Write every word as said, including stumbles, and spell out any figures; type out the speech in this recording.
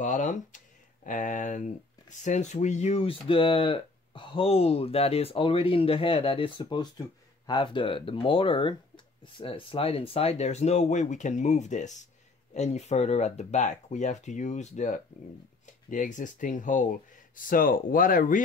Bottom. And since we use the hole that is already in the head that is supposed to have the, the motor uh, slide inside, there's no way we can move this any further at the back. We have to use the, the existing hole. So what I really